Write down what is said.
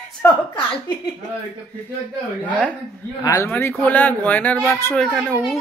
সব খালি। হ্যাঁ, আলমারি খোলা, গয়নার বাক্স এখানে।